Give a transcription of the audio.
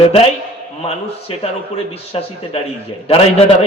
দেয়, মানুষ সেটার উপরে বিশ্বাসীতে দাঁড়িয়ে যায়। দাঁড়াই না দাঁড়াই?